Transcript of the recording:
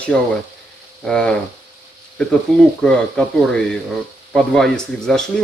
Этот лук, который по два, если взошли,